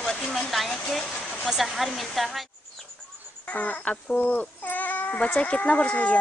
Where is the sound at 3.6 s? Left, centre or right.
Left.